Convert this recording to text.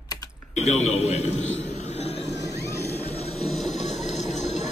Go nowhere.